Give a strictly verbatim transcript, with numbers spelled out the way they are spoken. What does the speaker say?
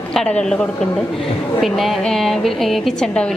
കടകളിൽ കൊടുക്കുന്നുണ്ട്. പിന്നെ കിച്ചൺ ടവൽ.